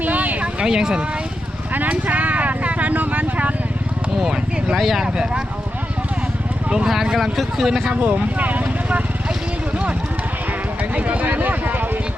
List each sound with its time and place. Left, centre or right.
0.0 s a sound: right
0.4 s a sound: centre
2.0 s vehicle: right
4.2 s speech: centre
5.0 s speech: right
6.8 s speech: centre
8.0 s speech: right
10.9 s speech: right